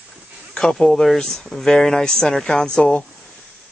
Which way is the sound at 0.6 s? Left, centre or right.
Centre.